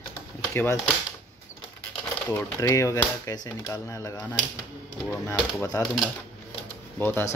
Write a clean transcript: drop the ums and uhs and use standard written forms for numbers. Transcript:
उसके बाद से तो ट्रे वगैरह कैसे निकालना है, लगाना है, वो मैं आपको बता दूंगा। बहुत आसान।